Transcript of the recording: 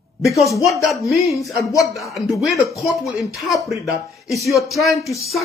Because what that means and the way the court will interpret that is you're trying to